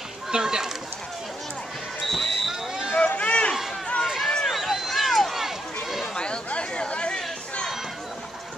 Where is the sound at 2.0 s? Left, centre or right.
Centre.